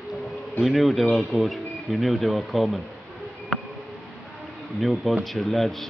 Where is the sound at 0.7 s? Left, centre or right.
Centre.